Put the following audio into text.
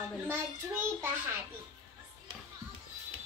Madri Bahadi.